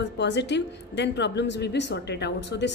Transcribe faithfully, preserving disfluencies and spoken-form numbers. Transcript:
positive, then problems will be sorted out. So this